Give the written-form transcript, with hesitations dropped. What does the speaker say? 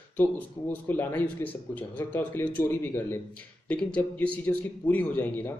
तो उसको लाना ही उसके लिए सब कुछ है। हो सकता है उसके लिए चोरी भी कर ले, लेकिन जब ये चीज़ें उसकी पूरी हो जाएंगी ना।